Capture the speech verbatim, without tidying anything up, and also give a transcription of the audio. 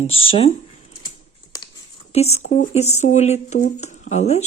Менше піску і солі тут, але.